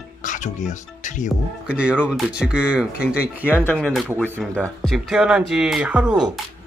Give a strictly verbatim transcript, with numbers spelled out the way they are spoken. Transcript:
가족이에요, 트리오. 근데 여러분들 지금 굉장히 귀한 장면을 보고 있습니다. 지금 태어난 지 하루.